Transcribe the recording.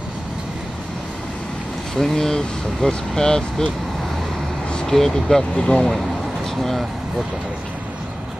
Thing is, I just passed it. Scared to death to go in. What the heck?